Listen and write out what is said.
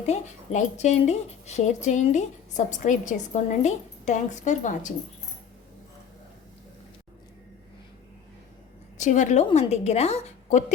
అయితే లైక్ చేయండి, షేర్ చేయండి, సబ్స్క్రైబ్ చేసుకోండి. Thanks for watching. చివరిలో మన దగ్గర.